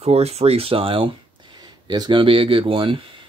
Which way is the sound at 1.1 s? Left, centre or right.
Right.